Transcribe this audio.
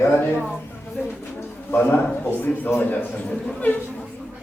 Yani bana okuyup ne olacaksın dedi.